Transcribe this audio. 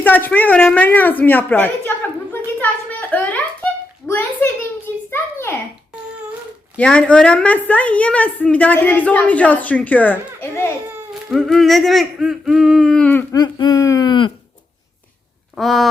Açmayı öğrenmen lazım Yaprak. Evet Yaprak, bu paketi açmayı öğren ki bu en sevdiğim cipsten ye. Yani öğrenmezsen yiyemezsin. Bir dahakine Evet biz olmayacağız Yaprak. çünkü. Evet. Ne demek? Aa.